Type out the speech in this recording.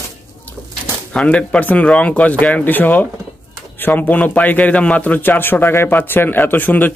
100% রং কস guarantee সহ সম্পূর্ণ পাইকারি দাম মাত্র 400 টাকায় পাচ্ছেন এত সুন্দর।